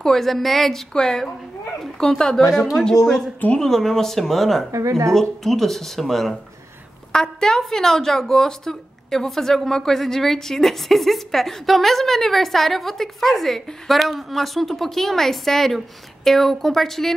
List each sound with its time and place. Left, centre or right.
0.0 s a woman's voice: centre
4.7 s a woman's voice: right
5.4 s a woman's voice: centre